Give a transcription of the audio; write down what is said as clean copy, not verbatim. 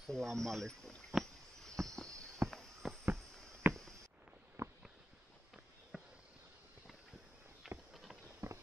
Salam alaikum.